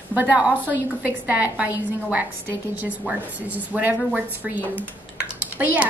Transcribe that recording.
But that also, you can fix that by using a wax stick. It just works. It's just whatever works for you. But yeah,